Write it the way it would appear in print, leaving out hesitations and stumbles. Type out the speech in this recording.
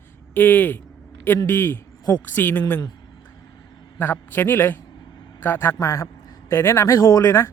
AND 6411นะครับแค่นี้เลย ก็ทักมาครับ แต่แนะนำให้โทรเลยนะ